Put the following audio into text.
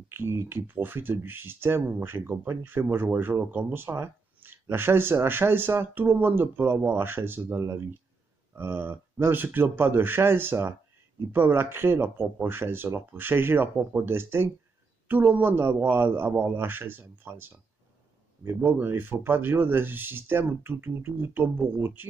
Qui profitent du système ou machin compagnie. Fait, moi, je vois les choses comme ça, hein. La chance, tout le monde peut avoir la chance dans la vie. Même ceux qui n'ont pas de chance, ils peuvent la créer, leur propre chance, changer leur propre destin. Tout le monde a le droit d'avoir la chance en France. Mais bon, il faut pas vivre dans un système où tout tombe rôti.